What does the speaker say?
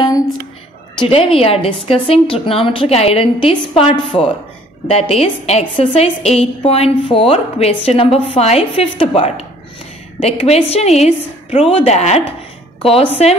Today we are discussing trigonometric identities part 4, that is exercise 8.4, question number 5, fifth part. The question is, prove that cos m